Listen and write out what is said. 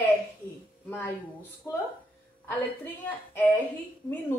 R maiúscula, a letrinha R minúscula.